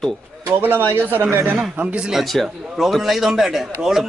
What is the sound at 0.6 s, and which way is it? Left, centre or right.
Speech, right.